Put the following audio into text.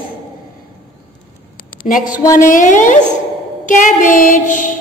Next one is cabbage.